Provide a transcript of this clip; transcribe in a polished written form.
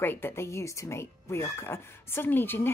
Grape that they use to make Rioja suddenly